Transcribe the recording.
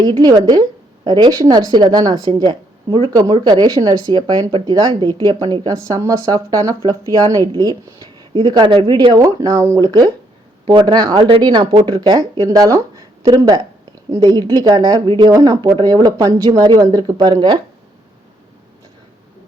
இட்லி வந்து ரேஷன் அரிசியில் தான் நான் செஞ்சேன். முழுக்க முழுக்க ரேஷன் அரிசியை பயன்படுத்தி தான் இந்த இட்லியை பண்ணியிருக்கேன். செம்ம சாஃப்டான ஃப்ளஃபியான இட்லி. இதுக்கான வீடியோவும் நான் உங்களுக்கு போடுறேன். ஆல்ரெடி நான் போட்டிருக்கேன், இருந்தாலும் திரும்ப இந்த இட்லிக்கான வீடியோவை நான் போடுறேன். எவ்வளோ பஞ்சு மாதிரி வந்திருக்கு பாருங்கள்.